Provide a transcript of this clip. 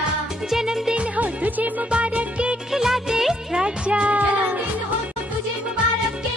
जन्मदिन हो तुझे मुबारक, केक खिला दे राजा। जन्मदिन हो तुझे मुबारक।